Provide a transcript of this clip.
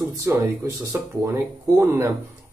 Costruzione di questo sapone con